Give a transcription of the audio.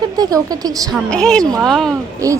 দেখে ওকে ঠিক সামলানো যায় না। এই।